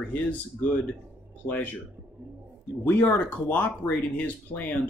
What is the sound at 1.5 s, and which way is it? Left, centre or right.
Speech, left.